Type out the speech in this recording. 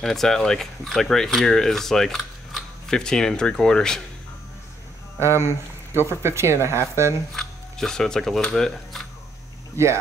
And it's at like right here is like 15 3/4. Go for 15 and a half then. Just so it's like a little bit. Yeah.